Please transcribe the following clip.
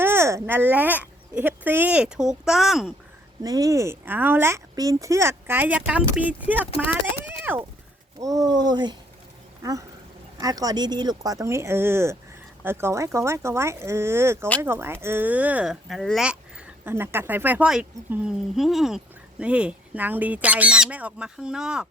อ นั่นแหละ FC ถูกต้อง นี่ เอาละปีนเชือกกายกรรมปีนเชือกมาแล้ว โอ้ย เอา อ่ะเกาะดีๆลูกเกาะตรงนี้ เออ เออเกาะไว้เกาะไว้เกาะไว้ เออเกาะไว้เกาะไว้ เออ นั่นแหละเออนักกัดสายไฟพ่ออีกอื้อหือนี่ นางดีใจนางได้ออกมาข้างนอก